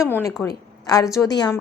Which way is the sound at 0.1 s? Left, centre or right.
Centre.